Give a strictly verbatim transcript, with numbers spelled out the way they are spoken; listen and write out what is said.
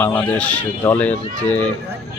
বাংলাদেশ দলের যে।